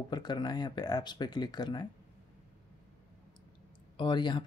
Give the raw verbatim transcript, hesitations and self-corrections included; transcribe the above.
ऊपर करना है, यहाँ पे ऐप्स पे क्लिक करना है और यहाँ।